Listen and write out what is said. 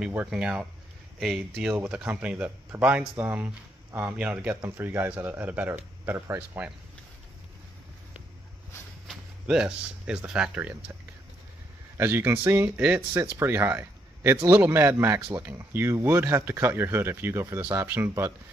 Be working out a deal with a company that provides them, you know, to get them for you guys at a better price point. This is the factory intake. As you can see, it sits pretty high. It's a little Mad Max looking. You would have to cut your hood if you go for this option, but